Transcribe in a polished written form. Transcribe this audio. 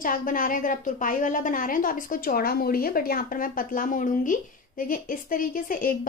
चाक बना रहे हैं, अगर आप तुरपाई वाला बना रहे हैं तो आप इसको चौड़ा मोड़िए, बट यहाँ पर मैं पतला मोड़ूंगी। देखिए इस तरीके से एक।